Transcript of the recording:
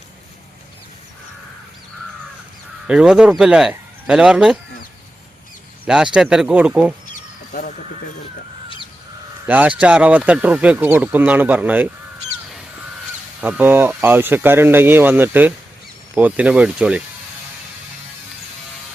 70 ഉറുപ്പല്ലേ വില പറഞ്ഞ്? ലാസ്റ്റ് എത്രക്ക് കൊടുക്കും? ലാസ്റ്റ് 68 റുപ്യക്ക് കൊടുക്കുന്നാണ് പറഞ്ഞത്. അപ്പോൾ ആവശ്യക്കാരുണ്ടെങ്കിൽ വന്നിട്ട് പോത്തിനെ മേടിച്ചോളി.